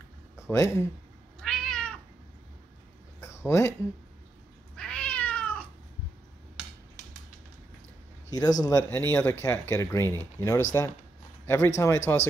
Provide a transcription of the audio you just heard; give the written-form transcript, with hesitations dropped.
Clinton. Clinton. He doesn't let any other cat get a greenie. You notice that? Every time I toss a